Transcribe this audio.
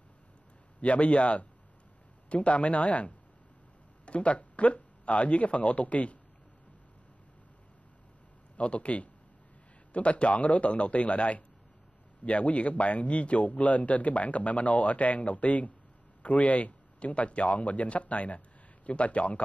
Và bây giờ chúng ta mới nói rằng chúng ta click ở dưới cái phần AutoKey. AutoKey. Chúng ta chọn cái đối tượng đầu tiên là đây. Và quý vị các bạn di chuột lên trên cái bảng command panel ở trang đầu tiên, Create, chúng ta chọn vào danh sách này nè. Chúng ta chọn.